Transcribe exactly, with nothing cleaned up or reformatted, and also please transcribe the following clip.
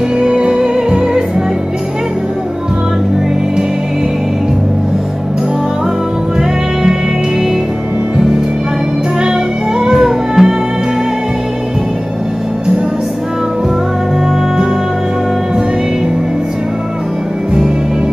Years I've been wandering away. I found the way, crossed the wide Missouri.